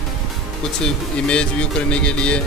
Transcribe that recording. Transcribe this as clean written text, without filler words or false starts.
कुछ image view करने के लिए।